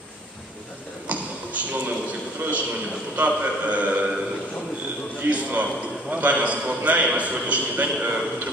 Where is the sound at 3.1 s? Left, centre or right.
Right.